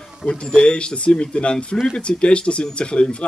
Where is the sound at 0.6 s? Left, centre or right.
Left.